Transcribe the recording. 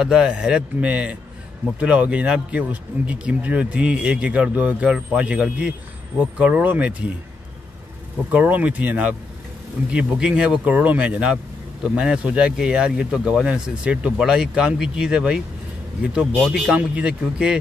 ज़्यादा हैरत में मुब्तला हो गया जनाब कि उनकी कीमतें जो थी 1 एकड़, 2 एकड़, 5 एकड़ की, वो करोड़ों में थी, वो करोड़ों में थी जनाब। उनकी बुकिंग है वो करोड़ों में है जनाब। तो मैंने सोचा कि यार ये तो ग्वादर एस्टेट तो बड़ा ही काम की चीज़ है भाई, ये तो बहुत ही काम की चीज़ है, क्योंकि।